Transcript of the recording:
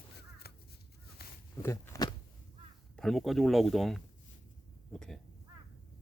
이렇게 발목까지 올라오거든. 이렇게.